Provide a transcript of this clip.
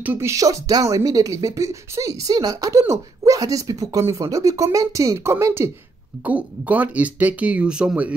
To be shut down immediately. But see now, I don't know where are these people coming from. They'll be commenting. God is taking you somewhere.